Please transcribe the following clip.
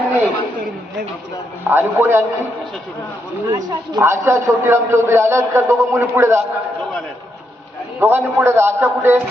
आणि कोणी आणखी? आशा छोटीराम चौधरी आल्यात का? दोघं मुली पुढे जा, दोघांनी पुढे जा. आशा कुठे?